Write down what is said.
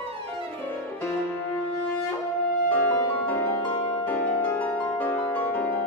(no speech)